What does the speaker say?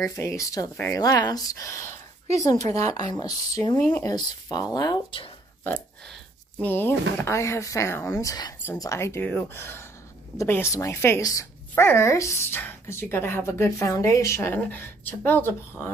Face till the very last. Reason for that, I'm assuming, is fallout, but me, what I have found, since I do the base of my face first, because you got to have a good foundation to build upon.